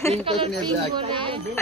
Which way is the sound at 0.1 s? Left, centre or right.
Right.